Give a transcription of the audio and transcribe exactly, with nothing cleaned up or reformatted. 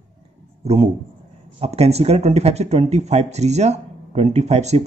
Remove. अब cancel करें twenty five से, twenty five three जा ट्वेंटी फाइव से।